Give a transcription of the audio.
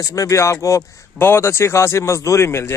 इसमें भी आपको बहुत अच्छी खासी मजदूरी मिल जाए।